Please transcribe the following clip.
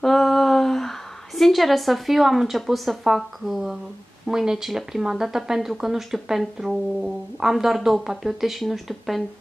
Sinceră să fiu, am început să fac mânecile prima dată pentru că nu știu, am doar două papiote și nu știu.